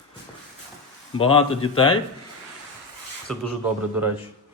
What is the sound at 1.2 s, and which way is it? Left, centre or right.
Speech, centre.